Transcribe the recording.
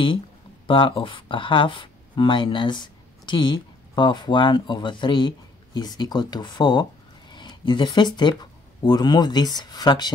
Power of a half minus t power of 1 over 3 is equal to 4. In the first step, we'll remove this fraction.